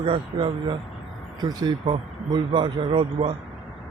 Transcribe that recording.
Prawda, tutaj po bulwarze Rodła.